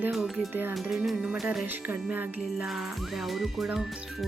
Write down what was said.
ಹೋಗಿದ್ದೆ, ಅಂದ್ರೂ ಇನ್ನೂ ಮಟ್ಟ ರಶ್ ಕಡಿಮೆ ಆಗಲಿಲ್ಲ. ಅಂದರೆ ಅವರು ಕೂಡ.